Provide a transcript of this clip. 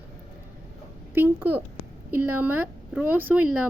பிங்க்கும் இல்லாமல் ரோஸும் இல்லாமல்.